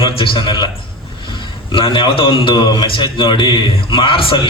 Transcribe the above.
Conversation ಎಲ್ಲ. ನಾನು ಯಾವುದೋ ಒಂದು ಮೆಸೇಜ್ ನೋಡಿ ಮಾರ್ಸಲ್ಲಿ.